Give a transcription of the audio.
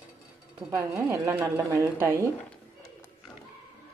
இப்போ பாருங்கள், எல்லாம் நல்லா மெல்ட் ஆகி.